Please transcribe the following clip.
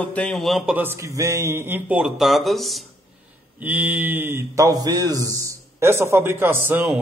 Eu tenho lâmpadas que vêm importadas e talvez essa fabricação,